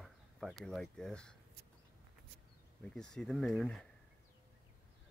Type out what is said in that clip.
If I could like this, we can see the moon.